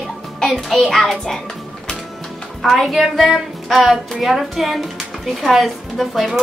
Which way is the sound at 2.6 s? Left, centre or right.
Centre.